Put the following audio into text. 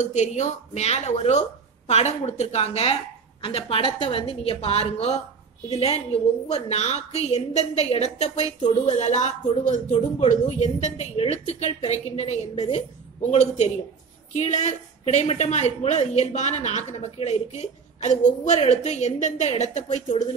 தெரியும். மேல ஒரு படம் கொடுத்துருக்காங்க. அந்த படத்தை வந்து நீங்க பாருங்க. இதுல நீங்க ஒவ்வொரு நாக்கு எந்தெந்த இடத்தை போய் தொடும் பொழுது எந்தெந்த எழுத்துக்கள் பிறக்கின்றன என்பது உங்களுக்கு தெரியும். கீழே கிடைமட்டமா இருக்கும்போது அது இயல்பான நாக்கு நம்ம கீழே இருக்கு. அது ஒவ்வொரு எழுத்தும் எந்தெந்த இடத்தை போய் தொடுதுன்னு.